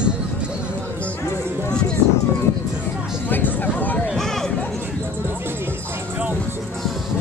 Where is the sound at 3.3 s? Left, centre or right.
Left.